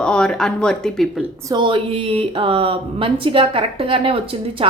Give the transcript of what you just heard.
Or unworthy people. So ఈ మంచిగా కరెక్ట్గానే వచ్చింది.